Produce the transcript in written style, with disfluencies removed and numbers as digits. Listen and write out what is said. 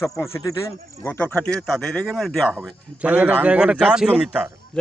165 দিন গোতর খাটিয়ে তাদের মানে দেওয়া হবে। মানে লাঙ্গল যার জমি তার।